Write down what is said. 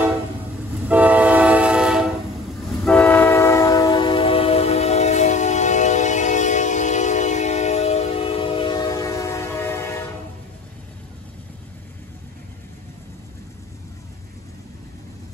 (no speech)